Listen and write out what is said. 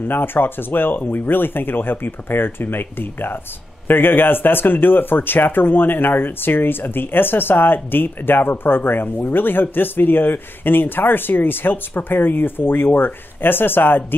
Nitrox as well, and we really think it'll help you prepare to make deep dives. There you go, guys. That's going to do it for chapter 1 in our series of the SSI DeepDiver program. We really hope this video and the entire series helps prepare you for your SSI